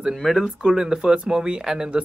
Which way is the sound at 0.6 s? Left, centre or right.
Centre.